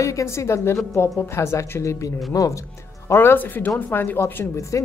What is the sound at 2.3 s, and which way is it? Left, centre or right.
Speech, left.